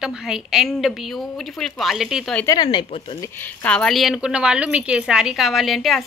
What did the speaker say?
High and beautiful క్వాలిటీతో అయితే run అయిపోతుంది. కావాలి అనుకున్న వాళ్ళు మీకు ఏ శారీ కావాలి అంటే ఆ.